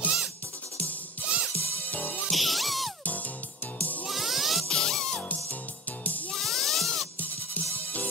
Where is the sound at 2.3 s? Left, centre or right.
Centre.